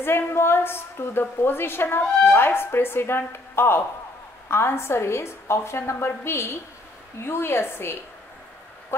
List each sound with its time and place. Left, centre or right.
0.0 s a woman's voice: left